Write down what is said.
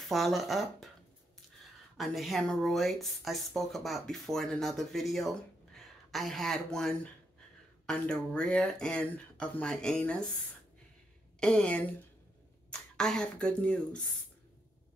Follow up on the hemorrhoids I spoke about before in another video. I had one on the rear end of my anus, and I have good news.